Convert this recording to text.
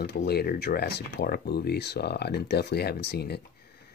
Of the later Jurassic Park movies, so I definitely haven't seen it.